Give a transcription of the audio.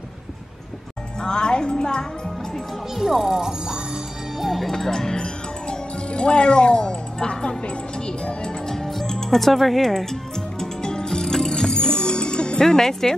I'm mad. You're mad. We're all mad here. What's over here? Ooh, nice dance.